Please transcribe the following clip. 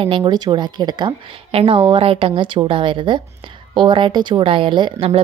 എണ്ണയും കൂടി ചൂടാക്കിയെടുക്കാം. എണ്ണ ഓവറായിട്ടങ്ങ് ചൂടാവരുത്. ഓവറായിട്ട് ചൂടായാൽ നമ്മൾ